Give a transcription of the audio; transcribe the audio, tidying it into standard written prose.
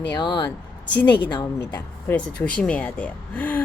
진액이 나옵니다. 그래서 조심해야 돼요.